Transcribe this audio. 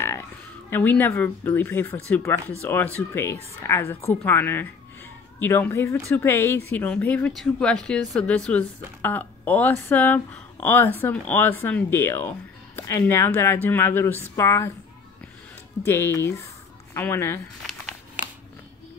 And we never really pay for toothbrushes or toothpaste as a couponer. You don't pay for toothpaste, you don't pay for toothbrushes. So this was an awesome, awesome, awesome deal. And now that I do my little spa days, I want to